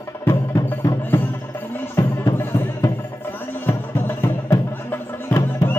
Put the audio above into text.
Rayan Dinesh.